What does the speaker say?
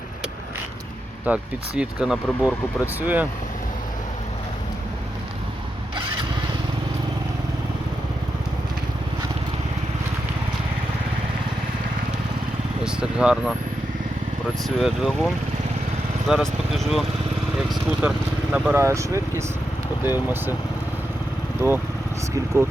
Так, підсвітка на приборку працює. Ось так гарно працює двигун. Зараз покажу, як скутер набирає швидкість. Подивимося, до скількох.